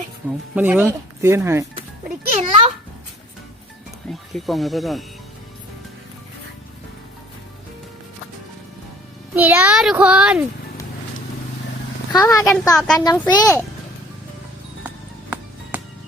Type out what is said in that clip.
เอามานี่เบิ่งเตียนให้ ไม่ได้กินแล้ว เอาที่กล้องให้เพิ่นก่อน นี่เด้อทุกคน เขาพากันต่อกันจังสิ